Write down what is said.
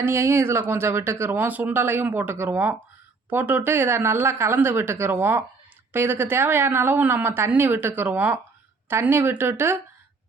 தண்ணியையும் இதில் கொஞ்சம் விட்டுக்கிருவோம். சுண்டலையும் போட்டுக்கிருவோம். போட்டுவிட்டு இதை நல்லா கலந்து விட்டுக்கிருவோம். இப்போ இதுக்கு தேவையான அளவு நம்ம தண்ணி விட்டுக்கிருவோம். தண்ணி விட்டுட்டு.